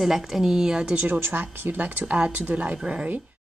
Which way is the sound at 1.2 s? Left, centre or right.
Right.